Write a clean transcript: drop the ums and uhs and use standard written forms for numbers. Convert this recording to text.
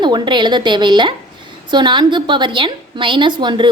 இந்த ஒன்றை எழுத தேவையில்லை. So 4 power n minus 1.